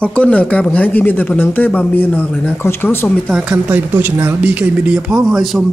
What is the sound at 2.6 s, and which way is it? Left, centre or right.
Speech, left.